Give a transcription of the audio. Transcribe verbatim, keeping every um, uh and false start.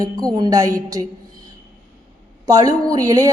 உண்டாயிற்று. பழுவூர் இளைய.